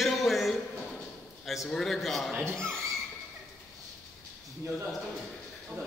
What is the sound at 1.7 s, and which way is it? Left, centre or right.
Speech, centre.